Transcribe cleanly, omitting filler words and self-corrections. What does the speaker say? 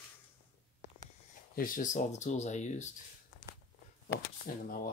Here's just all the tools I used. Oh, and then my watch.